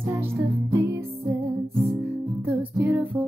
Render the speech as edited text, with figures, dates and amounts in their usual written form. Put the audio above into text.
Smash the faces, those beautiful.